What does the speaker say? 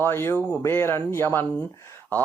Vayu Kuberan Yaman.